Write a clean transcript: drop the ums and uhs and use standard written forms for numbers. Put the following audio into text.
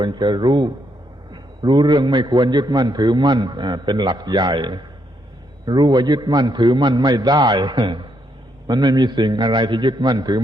รจะรู้เรื่องไม่ควรยึดมั่นถือมั่นเป็นหลักใหญ่ รู้ว่ายึดมั่นถือมั่นไม่ได้ มันไม่มีสิ่งอะไรที่ยึดมั่นถือ